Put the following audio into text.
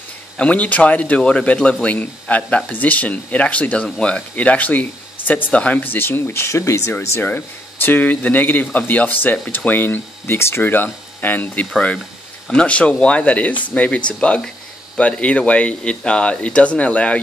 And when you try to do auto bed leveling at that position, it actually doesn't work. It actually sets the home position, which should be 0, 0, to the negative of the offset between the extruder and the probe. I'm not sure why that is. Maybe it's a bug, but either way, it doesn't allow